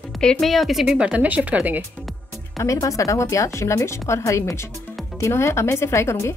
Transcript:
Plate में या किसी भी बर्तन में शिफ्ट कर देंगे। अब मेरे पास कटा हुआ प्याज, शिमला मिर्च और हरी मिर्च तीनों है। अब मैं इसे फ्राई करूंगी।